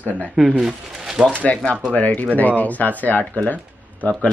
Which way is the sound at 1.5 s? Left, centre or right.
Left.